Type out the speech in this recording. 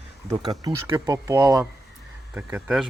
До катушки попала. Таке теж.